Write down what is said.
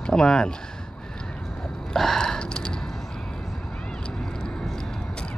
Come on.